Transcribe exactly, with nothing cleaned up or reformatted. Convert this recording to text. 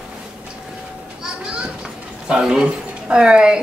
Salud. All right.